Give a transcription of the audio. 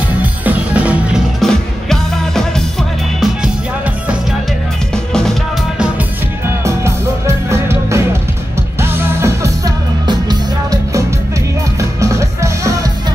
Llegaba de la escuela, subía las escaleras, daba la mochila, calor del mediodía, mandaba la tostada, pizarra de geometría, desde la ventana.